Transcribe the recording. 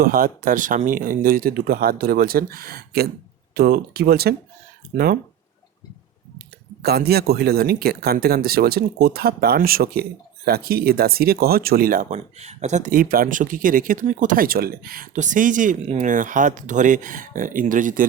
হাত, তার স্বামী ইন্দ্রজিতের দুটো হাত ধরে বলছেন, তো কি বলছেন না, কাঁদিয়া কহিল ধ্বনি, কাঁদতে কাঁদতে সে বলছেন, কোথা প্রাণ সখে রাখি এ দাসীরে কহ চলিলা আপনি। অর্থাৎ এই প্রাণসখীকে রেখে তুমি কোথায় চললে? তো সেই যে হাত ধরে ইন্দ্রজিতের।